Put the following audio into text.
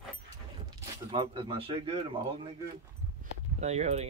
Is my shit good? Am I holding it good? No, you're holding.